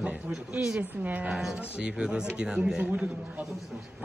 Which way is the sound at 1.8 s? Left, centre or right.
Centre.